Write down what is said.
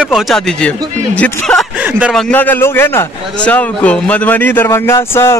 पहुंचा दीजिए। जितना दरभंगा का लोग है ना सबको, मधुबनी दरभंगा सब।